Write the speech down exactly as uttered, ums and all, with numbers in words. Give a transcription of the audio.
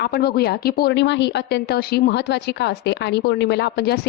आपण बघूया की पौर्णिमा ही अत्यंत अशी महत्त्वाची का असते आणि पौर्णिमेला आपण ज्या.